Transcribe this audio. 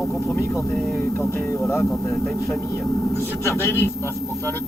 Compromis quand t'as une famille. Le Super Daily, passe pour faire le